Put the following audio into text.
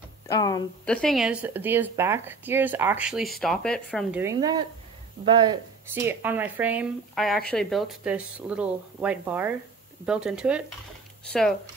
The thing is, these back gears actually stop it from doing that, but see, on my frame, I actually built this little white bar built into it. So